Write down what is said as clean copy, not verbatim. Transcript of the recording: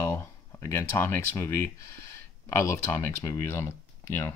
Again, Tom Hanks movie. I love Tom Hanks movies. I'm a, you know,